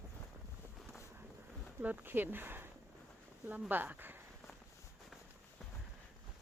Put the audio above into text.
รถเข็น ลำบาก